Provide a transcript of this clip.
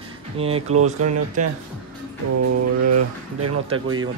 ये क्लोज करने होते हैं और देखना होता है कोई।